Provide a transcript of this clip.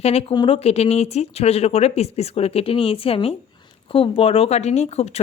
এখানে কুমড়ো কেটে নিয়েছি, ছোটো ছোটো করে পিস পিস করে কেটে নিয়েছি আমি, খুব বড় কাটিনি, খুব ছোটো।